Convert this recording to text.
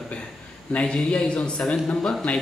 पे है। Nigeria is on 7th number.